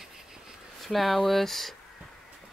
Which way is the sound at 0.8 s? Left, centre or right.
Centre.